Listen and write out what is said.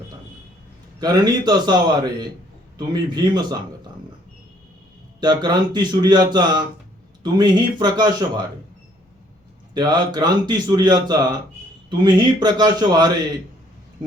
करणीत असावा रे तुम्ही भीम सांगताना. त्या क्रांती सूर्याचा तुम्हीही प्रकाश व्हारे, त्या क्रांती सूर्याचा तुम्हीही प्रकाश व्हारे.